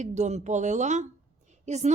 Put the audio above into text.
Піддон полила і знову.